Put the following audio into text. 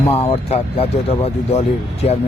অর্থাৎ জাতীয়তাবাদী দলের চেয়ারম্যান।